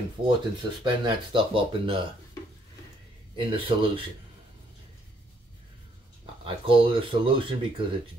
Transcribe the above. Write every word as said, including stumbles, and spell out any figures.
And forth and suspend that stuff up in the in the solution. I call it a solution because it's